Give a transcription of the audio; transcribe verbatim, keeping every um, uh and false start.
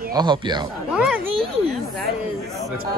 I'll help you out. What are these? That is. That's